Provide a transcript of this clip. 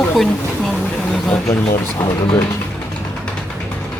Окунь, мабуть, я не знаю. Окунь морський, може бути.